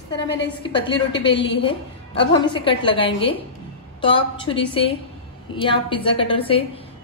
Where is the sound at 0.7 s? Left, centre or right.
Centre.